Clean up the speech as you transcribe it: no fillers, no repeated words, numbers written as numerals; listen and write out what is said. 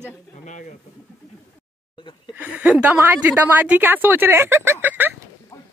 दामाद जी क्या सोच रहे हैं?